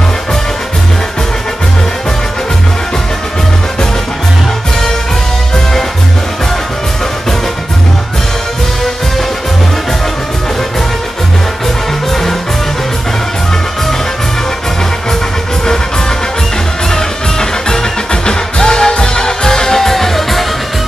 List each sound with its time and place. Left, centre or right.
12.1 s music: centre
16.9 s music: left